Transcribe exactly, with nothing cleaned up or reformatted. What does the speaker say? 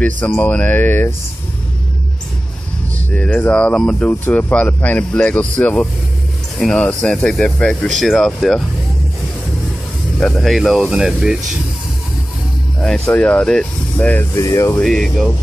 Bitch some more in the ass. Shit, that's all I'm gonna do to it. Probably paint it black or silver. You know what I'm saying? Take that factory shit off there. Got the halos in that bitch. I ain't show y'all that last video, but here it go.